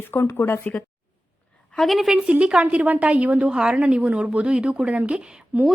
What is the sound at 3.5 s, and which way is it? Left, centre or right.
A woman's voice, centre.